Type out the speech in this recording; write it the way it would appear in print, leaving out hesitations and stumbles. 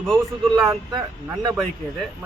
ಅನುಭವಿಸುವುದಿಲ್ಲ ಅಂತ ನನ್ನ ಬಯಕೆ ಇದೆ.